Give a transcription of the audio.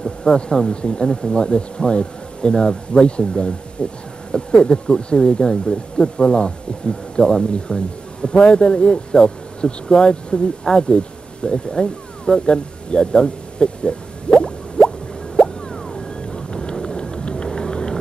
The first time we've seen anything like this tried in a racing game. It's a bit difficult to see where you're going, but it's good for a laugh if you've got that many friends. The playability itself subscribes to the adage that if it ain't broken, you don't fix it.